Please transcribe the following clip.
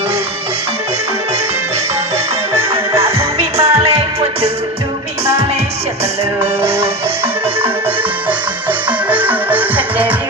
အပူမိမလေးဝတ်သူလူမိမလေးရှက်တလို့ထက်တယ်။